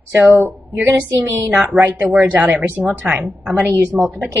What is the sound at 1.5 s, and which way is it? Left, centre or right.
Speech, right.